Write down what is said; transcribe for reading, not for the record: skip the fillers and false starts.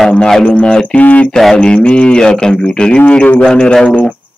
معلوماتي، تعلیمي یا کمپیوټري ویډیوګانې راوړو.